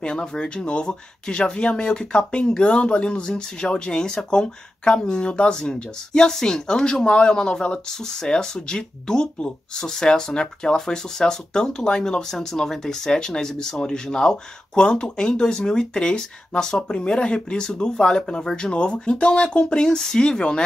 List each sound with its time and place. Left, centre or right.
0.0 s speech: centre